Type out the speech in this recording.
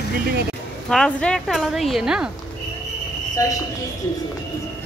First day একটা আলাদা ইয়ে না।